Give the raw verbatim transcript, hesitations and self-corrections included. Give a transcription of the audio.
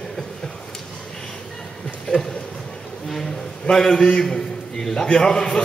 Meine Lieben, wir haben